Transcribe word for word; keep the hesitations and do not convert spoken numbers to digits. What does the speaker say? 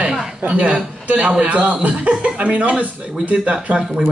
And you go, done it Now we're now. done. I mean, honestly, we did that track and we went,